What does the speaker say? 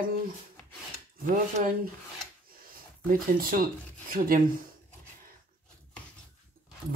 Würfeln mit hinzu zu dem.